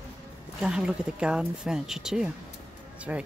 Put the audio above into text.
Go have a look at the garden furniture too. It's very